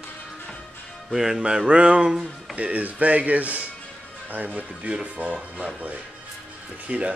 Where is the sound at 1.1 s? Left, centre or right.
Centre.